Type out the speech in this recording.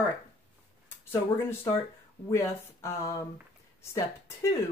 All right, so we're going to start with step 2.